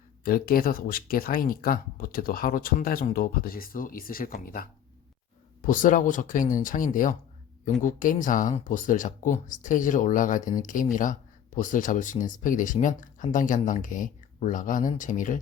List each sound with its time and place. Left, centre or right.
0.3 s speech: left